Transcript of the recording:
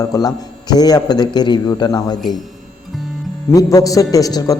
করলাম, খেয়ে আপনাদেরকে রিভিউটা না হয় দেই। মিট বক্সের টেস্টের কথা।